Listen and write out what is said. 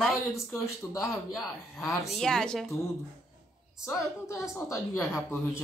Maioria dos que eu estudava viajaram, Viaja. Tudo. Só eu não tenho essa vontade de viajar pro Rio de